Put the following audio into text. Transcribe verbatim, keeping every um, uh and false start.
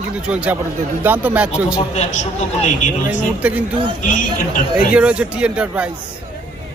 কিন্তু চলছে আপাতত, দুর্দান্ত ম্যাচ চলছে। প্রথমার্ধে এক শূন্য গোলে এগিয়ে রয়েছে এই মুহূর্তে কিন্তু টি এন্টারপ্রাইজ। এগিয়ে রয়েছে টি এন্টারপ্রাইজ।